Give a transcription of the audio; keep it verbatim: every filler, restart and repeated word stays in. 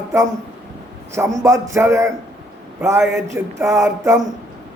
சம்பத்சர பிராயச்சித்தார்த்தம்.